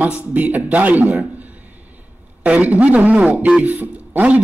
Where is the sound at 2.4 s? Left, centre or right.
Right.